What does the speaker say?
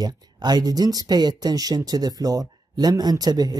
I didn't pay attention to the floor، لم أنتبه.